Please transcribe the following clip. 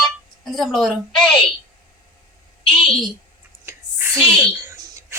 എന്നിട്ട് നമ്മൾ ഓരോ B C.